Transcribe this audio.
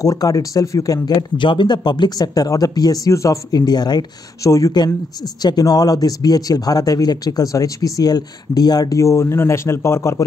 Scorecard itself, you can get job in the public sector or the PSUs of India, right? So you can check, all of this BHEL, Bharat Heavy Electricals, or HPCL, DRDO, National Power Corporation.